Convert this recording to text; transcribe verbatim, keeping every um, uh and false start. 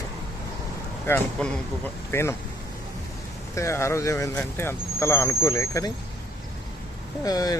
అనుకుని పోయినాం. అయితే ఆ రోజు ఏమైందంటే అంతలా అనుకోలే, కానీ.